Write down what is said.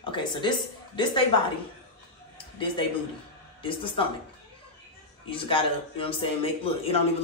Okay, so this they body, this they booty, this the stomach. You just gotta, you know what I'm saying, make, look, it don't even